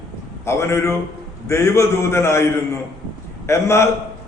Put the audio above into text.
അവനൊരു ദൈവദൂതനായിരുന്നു. എന്നാൽ